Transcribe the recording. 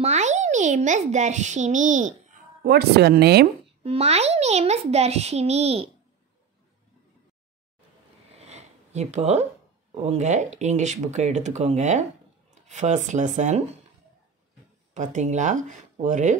My name is Darshini. What's your name? My name is Darshini. இப்போது உங்கள் English புக்கை எடுத்துக்கோங்க. First lesson பார்த்தீங்களா? ஒரு